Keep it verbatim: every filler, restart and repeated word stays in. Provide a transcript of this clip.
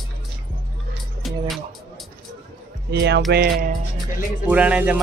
ये देखो, ये यहाँ पे पुराने जमाने।